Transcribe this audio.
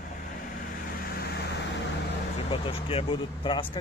Ці батожки будуть траскати.